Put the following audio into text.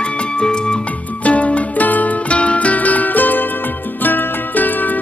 (no speech)